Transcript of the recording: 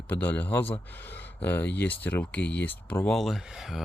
Педалі газа. Є ривки, є провали.